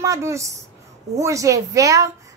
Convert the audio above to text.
Piman dous wouj e vè.